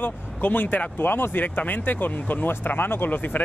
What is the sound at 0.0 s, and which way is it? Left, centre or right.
Speech, left.